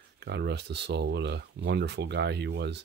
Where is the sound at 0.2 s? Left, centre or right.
Right.